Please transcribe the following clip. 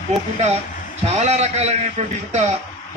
పోకుండా చాలా రకాలైనటువంటి ఇంత.